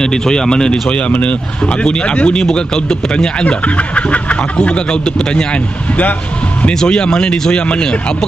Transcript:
Din Soya mana, Din Soya mana? Aku ni bukan kaunter pertanyaan tau. Aku bukan kaunter pertanyaan. Tak. Din Soya mana, Din Soya mana? Apa?